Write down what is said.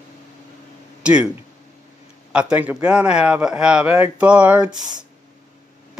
Dude, I think I'm gonna have egg farts.